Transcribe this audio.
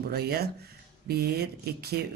Burayı. 1, 2,